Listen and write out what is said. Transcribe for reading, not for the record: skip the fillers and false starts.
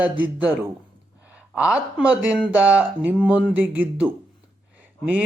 ಇಲ್ಲದಿದ್ದರೂ ಆತ್ಮದಿಂದ ನಿಮ್ಮೊಂದಿಗಿದ್ದು.